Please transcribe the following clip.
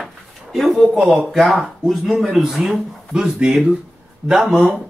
Eu vou colocar os numerozinhos dos dedos da mão.